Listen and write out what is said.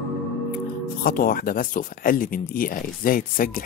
في خطوة واحدة بس وفي أقل من دقيقة إزاي تسجل.